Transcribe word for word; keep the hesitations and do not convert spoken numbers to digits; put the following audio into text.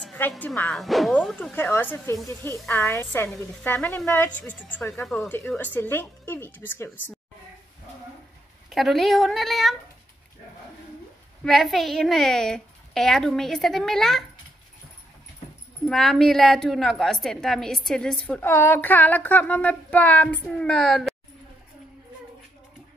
Rigtig meget. Og du kan også finde dit helt eget SanneVilleFamily merch, hvis du trykker på det øverste link i videobeskrivelsen. Kan du lide hundene, Liam? Hvad for en øh, er du mest af det, Milla? Milla, du er nok også den, der er mest tillidsfuld. Åh, Carla kommer med bamsen, Mølle.